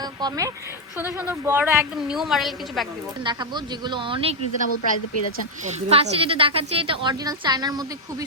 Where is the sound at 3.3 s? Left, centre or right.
Centre.